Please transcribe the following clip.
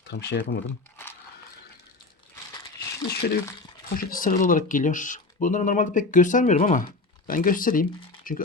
Tam şey yapamadım. Şimdi şöyle bir poşeti sıralı olarak geliyor. Bunları normalde pek göstermiyorum ama ben göstereyim. Çünkü